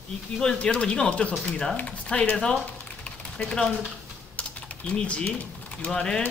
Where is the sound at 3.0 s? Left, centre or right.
Left.